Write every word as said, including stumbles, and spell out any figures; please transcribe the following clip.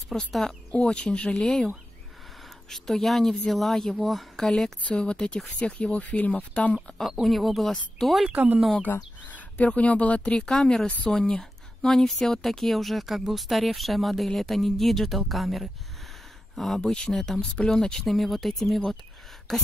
Просто очень жалею, что я не взяла его коллекцию вот этих всех его фильмов. Там у него было столько много. Во-первых, у него было три камеры Sony. Но они все вот такие уже как бы устаревшие модели. Это не digital камеры, а обычные там с пленочными вот этими вот.